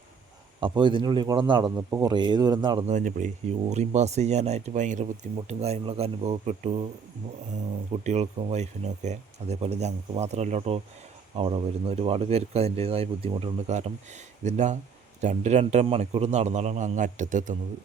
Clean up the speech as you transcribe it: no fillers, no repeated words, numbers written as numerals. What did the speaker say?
അപ്പോൾ ഇതിനുള്ളിൽ കൂടെ നടന്നപ്പോൾ കുറേ ദൂരം നടന്നു കഴിഞ്ഞപ്പോഴേ യൂറിൻ പാസ് ചെയ്യാനായിട്ട് ഭയങ്കര ബുദ്ധിമുട്ടും കാര്യങ്ങളൊക്കെ അനുഭവപ്പെട്ടു കുട്ടികൾക്കും വൈഫിനുമൊക്കെ. അതേപോലെ ഞങ്ങൾക്ക് മാത്രമല്ല കേട്ടോ, അവിടെ വരുന്ന ഒരുപാട് പേർക്ക് അതിന്റേതായ ബുദ്ധിമുട്ടുണ്ട്. കാരണം ഇതിന്റെ 2-2.5 മണിക്കൂർ നടന്നാലാണ് അങ്ങ് അറ്റത്തെത്തുന്നത്.